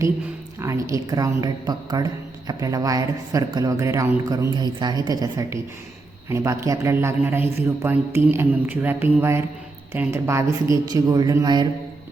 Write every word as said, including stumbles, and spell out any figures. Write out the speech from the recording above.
आणि एक राऊंडेड पक्कड, आपल्याला वायर सर्कल वगैरे राऊंड करून घ्यायचं आहे त्याच्यासाठी. आणि बाकी आपल्याला लागणार आहे झिरो पॉईंट तीन एम एमची रॅपिंग वायर, त्यानंतर बावीस गेजची गोल्डन वायर.